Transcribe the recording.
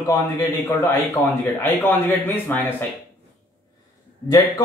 Conjugate equal to I conjugate. I conjugate means minus I. Z.